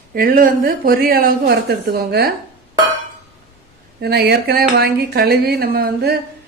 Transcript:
எள்ளு வந்து பொரிய அளவுக்கு வறுத்து எடுத்துக்கோங்க. இது நான் ஏற்கனவே வாங்கி கழுவி நம்ம வந்து